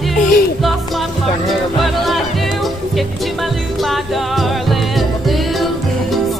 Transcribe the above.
Lost my partner, what'll I do? Skip to my loo, my darling. Loo, loo.